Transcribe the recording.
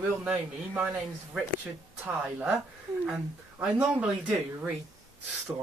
Will know me. My name's Richard Tyler, and I normally do read stories.